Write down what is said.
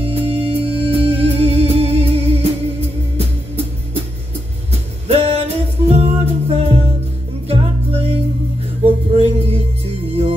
Then if Nordenfelt and Gatling won't bring you to your